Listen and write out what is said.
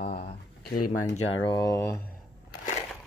Kilimanjaro.